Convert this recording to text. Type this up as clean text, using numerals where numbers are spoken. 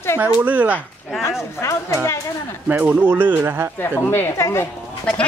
แม่อูลื้อล่ะ แม่อุ่นอู้ลื้อนะฮะ แต่ของแม่ ของแม่